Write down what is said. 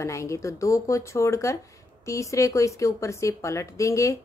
बनाएंगे। तो दो को छोड़कर तीसरे को इसके ऊपर से पलट देंगे।